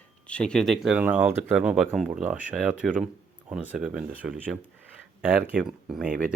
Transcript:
Çekirdeklerini aldıklarımı bakın burada aşağıya atıyorum. Onun sebebini de söyleyeceğim. Eğer ki meyve